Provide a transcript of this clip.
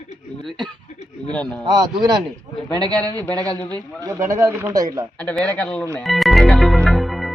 దువ్వినన్నా? దువ్వినాన్ని. బెండకాయలు ఏవి? బెండకాయలు చూపి. ఇక బెండకాయలు గిట్ల ఉంటాయి ఇట్లా. అంటే వేరే కలర్లు ఉన్నాయా? వేరే కలర్లు ఉన్నాయా?